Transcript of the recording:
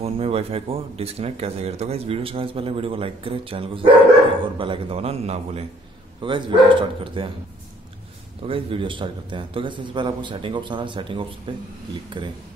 Phone में wifi को disconnect कैसे करें। तो guys video start करने से पहले वीडियो को लाइक करें, चैनल को सब्सक्राइब करें और बेल आइकन दबाना ना भूलें। तो guys video start करते हैं। तो गाइस सबसे पहले आपको सेटिंग ऑप्शन है, सेटिंग ऑप्शन पे क्लिक करें।